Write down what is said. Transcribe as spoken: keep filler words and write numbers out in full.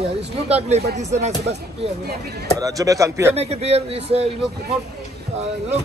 It's look ugly, but this is the nice best pear. You know? Uh, Jamaican pear. Jamaican pear is uh, you look not uh, look.